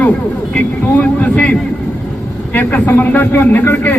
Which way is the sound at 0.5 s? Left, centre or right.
Centre.